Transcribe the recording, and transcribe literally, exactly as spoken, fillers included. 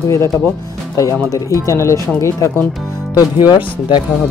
ঘুরিয়ে দেখাবো, তাই আমাদের এই চ্যানেলের সঙ্গেই থাকুন। তো ভিউয়ার্স, দেখা হবে।